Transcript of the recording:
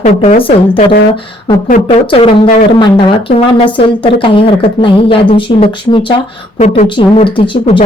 Photo असेल तर photo चौरंगावर मांडावा किंवा नसेल तर काही हरकत नाही. या दिवशी लक्ष्मीच्या फोटोची, मूर्तीची पूजा.